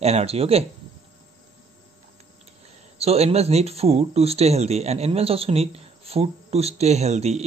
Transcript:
energy. Okay, so animals need food to stay healthy, and animals also need food to stay healthy.